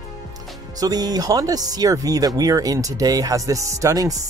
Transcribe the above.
So the Honda CR-V that we are in today has this stunning